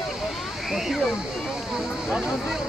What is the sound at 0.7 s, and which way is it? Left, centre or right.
Speech, centre.